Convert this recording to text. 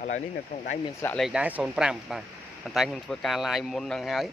ឥឡូវនេះនៅក្នុងដៃមានស្លាកលេខដែរ05បាទប៉ុន្តែខ្ញុំធ្វើការ live មុននឹងហើយ។